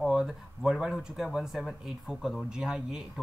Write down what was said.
और world wide हो चुका है 1784 करोड़। जी हाँ, ये।